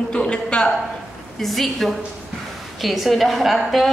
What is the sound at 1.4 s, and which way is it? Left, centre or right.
A woman's voice, centre.